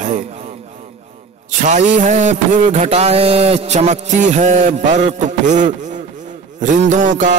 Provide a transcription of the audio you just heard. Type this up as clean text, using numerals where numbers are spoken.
है। छाई है फिर घटाएं, चमकती है बर्क फिर, रिंदों का।